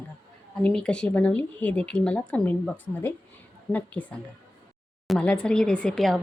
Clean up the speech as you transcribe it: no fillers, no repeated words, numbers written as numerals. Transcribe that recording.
आणि मी कशी बनवली हे देखील मला कमेंट बॉक्समध्ये नक्की सांगा. मला जर ही रेसिपी आवडली.